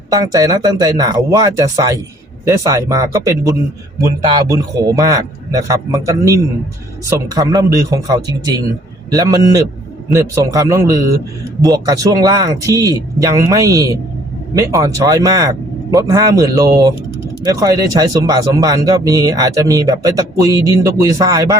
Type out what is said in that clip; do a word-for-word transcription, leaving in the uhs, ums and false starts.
ตั้งใจนะตั้งใจหนาว่าจะใส่ได้ใส่มาก็เป็นบุญบุญตาบุญโขมากนะครับ มันก็นิ่มสมคำล่ำลือของเขาจริง ๆ และมันหนึบหนึบสมคำล่ำลือ บวกกับช่วงล่างที่ยังไม่ ไม่อ่อนช้อยมากรถห้าหมื่นโล ไม่ค่อยได้ใช้สมบัติสมบัติก็มีอาจจะมีแบบไปตะกุยดินตะกุยทรายบ้าง